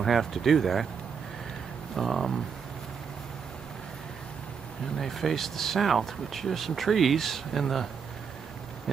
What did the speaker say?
Have to do that. And they face the south, which there's some trees in the